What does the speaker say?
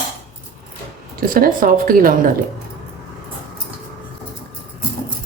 చూసారా, సాఫ్ట్గా ఇలా ఉండాలి.